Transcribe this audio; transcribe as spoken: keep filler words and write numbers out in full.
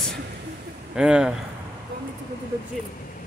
Yeah. Want me to go to the gym?